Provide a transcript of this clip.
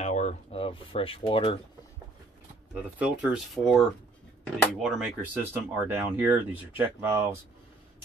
Hour of fresh water. The filters for the Watermaker system are down here. These are check valves.